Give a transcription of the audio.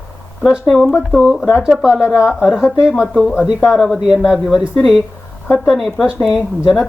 ಪ್ರಶ್ನೆ 9, ರಾಜ್ಯಪಾಲರ ಅರ್ಹತೆ ಮತ್ತು ಅಧಿಕಾರಾವಧಿಯನ್ನು ವಿವರಿಸಿರಿ. 10ನೇ ಪ್ರಶ್ನೆ, ಜನತಾ.